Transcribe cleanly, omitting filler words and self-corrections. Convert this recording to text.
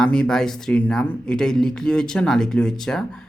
স্বামী বা স্ত্রীর নাম, এটাই লিখলেও ইচ্ছা, না লিখলেও ইচ্ছা।